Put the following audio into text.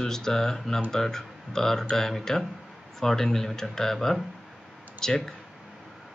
Choose the numbered bar diameter, 14 millimeter dia bar, check.